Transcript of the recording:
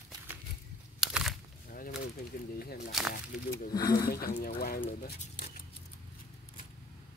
Đó, cho mấy phim kinh dị hay lạc lạc đi vô rừng vô mấy căn nhà quan rồi đó.